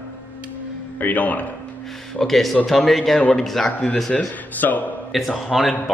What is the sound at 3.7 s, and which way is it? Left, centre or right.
A man's voice, left.